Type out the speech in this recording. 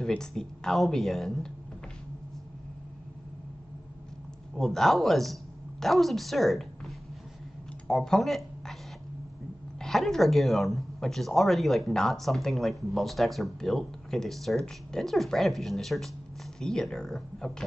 Activates the Albion. Well, that was absurd. Our opponent had a Dragoon, which is already like not something like most decks are built. Okay, they search. They didn't search Branded Fusion, they searched Theater. Okay.